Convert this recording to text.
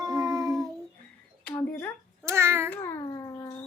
দিয়ে দাও।